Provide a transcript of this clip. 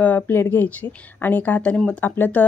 Plate घ्यायची आणि एका हाताने मग आपल्या.